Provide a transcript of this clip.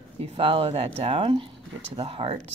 If you follow that down, you get to the heart.